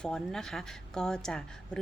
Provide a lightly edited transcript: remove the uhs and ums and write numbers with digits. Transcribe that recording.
ฟอนต์นะคะ ก็จะ